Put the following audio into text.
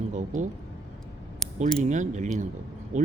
거고, 올리면 열리는 거고.